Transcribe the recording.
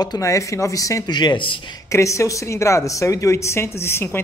Na F900 GS. Cresceu cilindrada, saiu de 850.